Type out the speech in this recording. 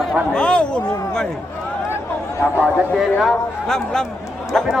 เอ้า วนๆ ไป ครับ ชัดเจนครับ ลำ ลำ ครับพี่น้